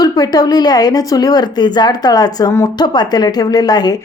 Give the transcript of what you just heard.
चूल पेटवलेली आहे आणि चुलीवरती जाड तळाचं मोठं पातेलं ठेवलेलं आहे.